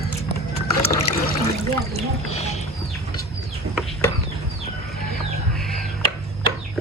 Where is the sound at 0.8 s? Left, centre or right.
Left.